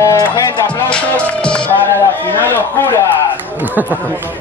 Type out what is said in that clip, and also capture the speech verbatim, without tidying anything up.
Gente, aplausos para la final oscura.